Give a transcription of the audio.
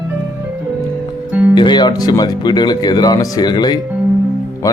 இறையாட்சி மதிப்பீடுகளுக்கு எதிரான செயல்களை.